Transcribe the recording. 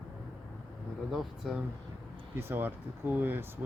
Narodowcem, pisał artykuły.